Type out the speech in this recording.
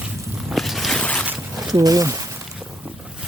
So, ayun.